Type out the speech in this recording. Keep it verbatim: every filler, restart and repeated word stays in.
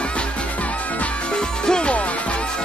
Come on.